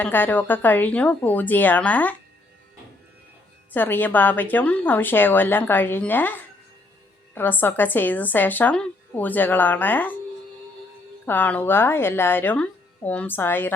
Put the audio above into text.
അലങ്കാരമൊക്കെ കഴിഞ്ഞു, പൂജയാണ്. ചെറിയ ബാബയ്ക്കും അഭിഷേകമെല്ലാം കഴിഞ്ഞ് ഡ്രസ്സൊക്കെ ചെയ്ത ശേഷം പൂജകളാണ്. കാണുക എല്ലാവരും. ഓം സായി.